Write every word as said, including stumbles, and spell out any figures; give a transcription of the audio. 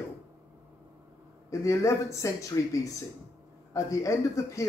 In the eleventh century B C, at the end of the period.